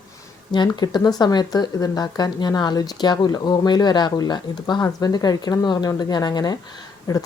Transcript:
ഞാൻ കിട്ടുന്ന സമയത്ത് ഇതുണ്ടാക്കാൻ ഞാൻ ആലോചിക്കാറുമില്ല, ഓർമ്മയിൽ വരാറുമില്ല. ഇതിപ്പോൾ ഹസ്ബൻഡ് കഴിക്കണം എന്ന് പറഞ്ഞുകൊണ്ട് ഞാനങ്ങനെ എടുത്തു.